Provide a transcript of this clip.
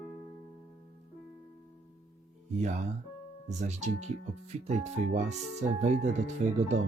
Ja zaś dzięki obfitej Twej łasce wejdę do Twojego domu.